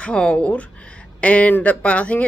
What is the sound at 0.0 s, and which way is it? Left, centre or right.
Speech, left.